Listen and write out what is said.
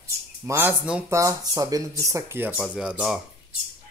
Mas não tá sabendo disso aqui, rapaziada, ó.